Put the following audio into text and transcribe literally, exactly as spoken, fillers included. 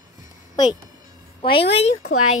Wait, why were you crying?